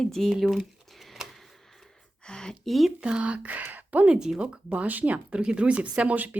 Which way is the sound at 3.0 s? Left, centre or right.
Right.